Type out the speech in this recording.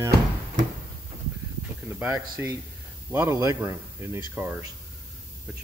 Now, look in the back seat. A lot of legroom in these cars. But